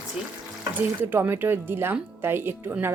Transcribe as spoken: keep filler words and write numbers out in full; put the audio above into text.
যেহেতু টমেটো দিলাম তাই একটু নাড়া।